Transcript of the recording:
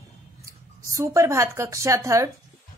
सुप्रभात कक्षा थर्ड।